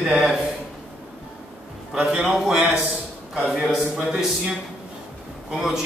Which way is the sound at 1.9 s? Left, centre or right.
Centre.